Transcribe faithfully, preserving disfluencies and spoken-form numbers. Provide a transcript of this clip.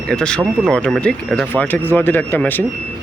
এটা সম্পূর্ণ অটোমেটিক। এটা পারটেক্স ওয়ার্ডের একটা মেশিন।